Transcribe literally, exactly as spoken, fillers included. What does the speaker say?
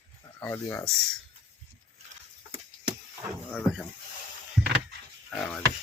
Amadi মাছ দেখেন, Amadi.